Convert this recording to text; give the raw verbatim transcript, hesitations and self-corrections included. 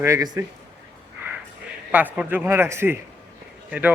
হয়ে গেছি। পাসপোর্ট যখন রাখছি এটা।